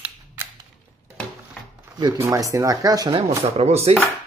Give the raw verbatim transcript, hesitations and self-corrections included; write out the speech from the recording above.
Ver o que mais tem na caixa, né? Mostrar pra vocês.